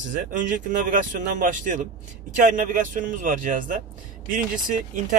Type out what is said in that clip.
Size. Öncelikle navigasyondan başlayalım. İki ayrı navigasyonumuz var cihazda. Birincisi internet.